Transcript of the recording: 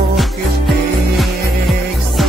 Kichkik.